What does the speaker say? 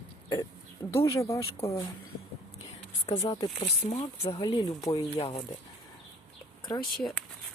Дуже важко сказати про смак взагалі любої ягоди. Краще.